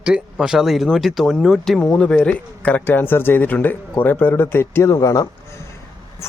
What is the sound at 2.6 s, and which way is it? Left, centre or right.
Speech, left.